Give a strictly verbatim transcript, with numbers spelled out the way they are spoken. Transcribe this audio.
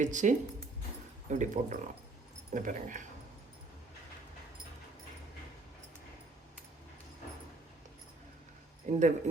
வச்சு இப்படி போட்டுடணும். இந்த பாருங்க, இந்த.